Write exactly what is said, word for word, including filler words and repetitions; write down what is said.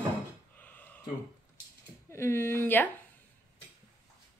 Two. Mm, yeah.